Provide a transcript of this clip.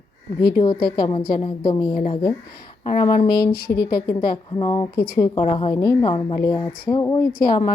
ভিডিওতে কেমন যেন একদম ইয়ে লাগে। আর আমার মেইন সিঁড়িটা কিন্তু এখনও কিছুই করা হয়নি, নর্মালি আছে। ওই যে আমার।